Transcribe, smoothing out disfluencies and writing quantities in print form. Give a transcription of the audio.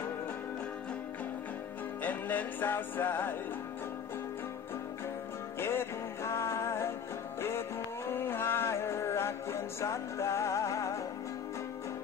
En el Southside, getting high, getting higher, aquí en Santa.